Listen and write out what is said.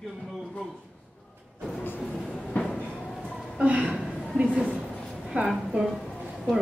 Killing those roaches. This is hard for